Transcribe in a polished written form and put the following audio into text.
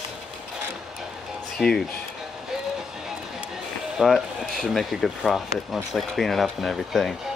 It's huge. But it should make a good profit once I clean it up and everything.